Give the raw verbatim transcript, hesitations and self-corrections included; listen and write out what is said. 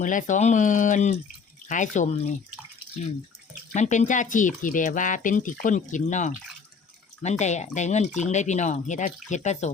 มื้อละสองหมื่นขายสมนี่ อืม มันเป็นอาชีพที่แบบว่าเป็นที่คนกินเนาะ มันได้ได้เงินจริงได้พี่น้องเฮ็ดอาเฮ็ดผสม